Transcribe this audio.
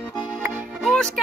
Os